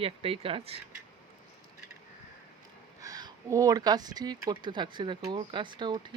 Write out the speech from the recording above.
একটাই কাজ। ও ওর কাজ ঠিক করতে থাকছে, দেখো ওর কাজটা ও ঠিক।